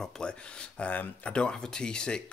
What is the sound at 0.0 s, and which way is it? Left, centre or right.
Speech, centre.